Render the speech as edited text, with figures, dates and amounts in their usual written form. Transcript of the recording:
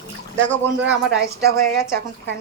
দেখো বন্ধুরা, আমার রাইসটা হয়ে গেছে। এখন ফ্যান।